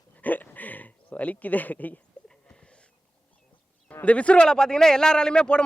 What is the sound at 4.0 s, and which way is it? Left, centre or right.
A man's voice, centre.